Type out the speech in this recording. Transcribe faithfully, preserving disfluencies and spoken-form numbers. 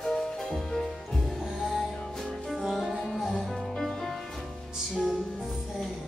I fall in love too fast.